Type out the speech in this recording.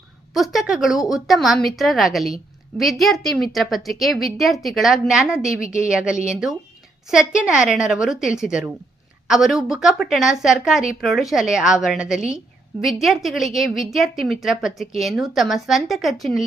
ಪುಸ್ತಕಗಳು ಉತ್ತಮ ಮಿತ್ರರಾಗಲಿ, ವಿದ್ಯಾರ್ಥಿ ಮಿತ್ರ ಪತ್ರಿಕೆ ವಿದ್ಯಾರ್ಥಿಗಳ ಜ್ಞಾನ ದೇವಿಗೆಯಾಗಲಿ ಎಂದು ಸತ್ಯನಾರಾಯಣರವರು ತಿಳಿಸಿದರು. ಅವರು ಬುಕ್ಕಪಟ್ಟಣ ಸರ್ಕಾರಿ ಪ್ರೌಢಶಾಲೆಯ ಆವರಣದಲ್ಲಿ ವಿದ್ಯಾರ್ಥಿಗಳಿಗೆ ವಿದ್ಯಾರ್ಥಿ ಮಿತ್ರ ಪತ್ರಿಕೆಯನ್ನು ತಮ್ಮ ಸ್ವಂತ ಖರ್ಚಿನಲ್ಲಿ.